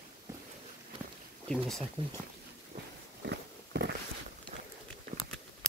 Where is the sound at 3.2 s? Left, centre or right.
Right.